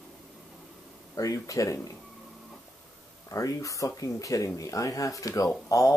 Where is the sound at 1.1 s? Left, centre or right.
Left.